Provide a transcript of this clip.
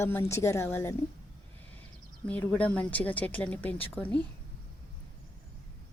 మంచిగా రావాలని, మీరు కూడా మంచిగా చెట్లని పెంచుకొని.